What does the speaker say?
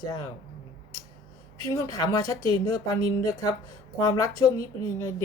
เจ้า พิมพ์คำถามมาชัดเจนเด้อปานินด้วยครับ ความรักช่วงนี้เป็นยังไง?